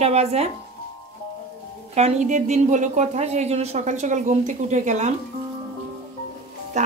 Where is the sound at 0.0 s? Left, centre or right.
Right.